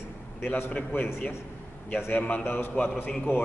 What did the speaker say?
De las frecuencias, ya sea en banda 2, 4, 5,